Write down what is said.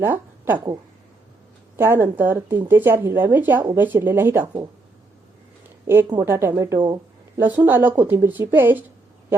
टाकू. त्यानंतर 3 ते 4 हिरव्या मिरच्या उभ्या चिरलेल्याही टाकू. एक मोठा टोमॅटो, लसूण, आलं, कोथिंबीरची पेस्ट.